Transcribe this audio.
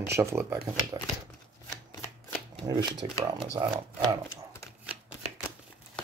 And shuffle it back in the deck. Maybe I should take Brahmas. I don't know.